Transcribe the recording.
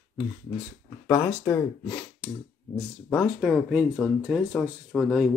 Bastard Appearance on 10 6 1 9.